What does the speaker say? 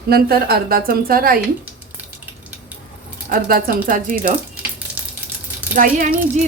नंतर अर्धा चमचा राई, अर्धा चमचा जिरं. राई आणि जिरं.